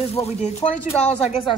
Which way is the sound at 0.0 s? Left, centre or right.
Centre.